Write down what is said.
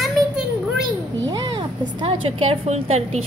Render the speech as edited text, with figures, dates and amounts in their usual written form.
I'm eating green. Yeah, pistachio. Careful, 30.